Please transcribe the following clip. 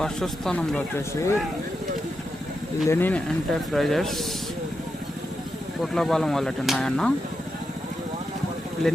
First స్థానంలో వచ్చేసి Lenin enterprises కోట్లపాలెం వాళ్ళటి ఉన్నాయన్న.